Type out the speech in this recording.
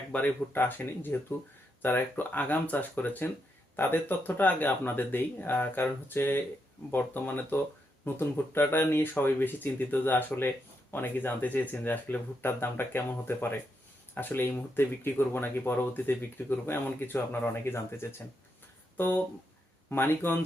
একবারে ভুট্টা আসেনি, যেহেতু যারা একটু আগাম চাষ করেছেন তাদের তথ্যটা আগে আপনাদের দেই। কারণ হচ্ছে বর্তমানে তো নতুন ভুট্টাটা নিয়ে সবাই বেশি চিন্তিত, যে আসলে অনেকে জানতে চেয়েছেন যে আসলে ভুট্টার দামটা কেমন হতে পারে, আসলে এই মুহূর্তে বিক্রি করব নাকি পরবর্তীতে বিক্রি করব, এমন কিছু আপনারা অনেকে জানতে চেয়েছেন। তো মানিকগঞ্জ।